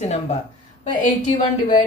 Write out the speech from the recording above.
Number. അപ്പൊ 81 divide.